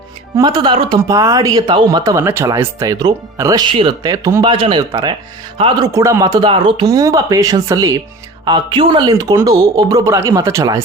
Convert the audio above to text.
ಮತದಾರರು ತಂಪಾಡಿಗೆ ತಾವು ಮತವನ್ನ ಚಲಾಯಿಸ್ತಾ ಇದ್ರು. ರಶ್ ಇರುತ್ತೆ, ತುಂಬಾ ಜನ ಇರ್ತಾರೆ. ಆದರೂ ಕೂಡ ಮತದಾರರು ತುಂಬಾ ಪೇಷನ್ಸ್ ಅಲ್ಲಿ ಆ ಕ್ಯೂನಲ್ಲಿ ನಿಂತ್ಕೊಂಡು ಒಬ್ರೊಬ್ಬರಾಗಿ ಮತ ಚಲಾಯಿಸ್ತಾ.